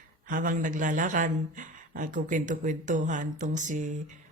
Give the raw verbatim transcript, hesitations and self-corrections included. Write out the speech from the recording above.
Habang naglalakad, uh, kukwento-kwentuhan tong si.